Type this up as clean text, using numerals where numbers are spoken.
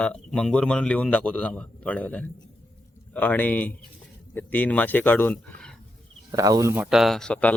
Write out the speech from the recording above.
मंगूर म्हणून लिहून दाखवतो, थांबा थोड्या वेळाने. आणि ते तीन मासे काढून राहुल मोठा स्वतःला.